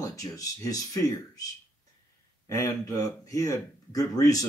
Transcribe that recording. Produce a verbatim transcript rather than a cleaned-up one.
His fears. And uh, he had good reason.